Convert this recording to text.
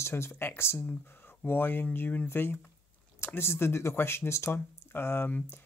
Terms of x and y and u and v. This is the question this time.